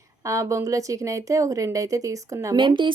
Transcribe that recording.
బొంగులో చికెన్ అయితే ఒక 2 అయితే తీసుకున్నాము. మేము.